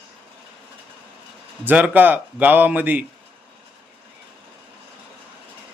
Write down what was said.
जर का गावामध्ये.